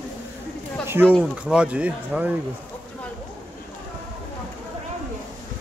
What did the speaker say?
귀여운 강아지. 아이고.